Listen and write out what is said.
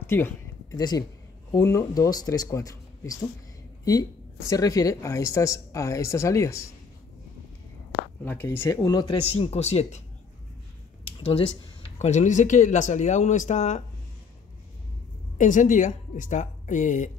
Activa, es decir, 1, 2, 3, 4, ¿listo? Y se refiere a estas salidas, la que dice 1, 3, 5, 7. Entonces, cuando se nos dice que la salida 1 está encendida, está